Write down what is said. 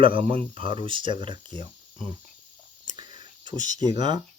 올라가면 바로 시작을 할게요. 초시계가.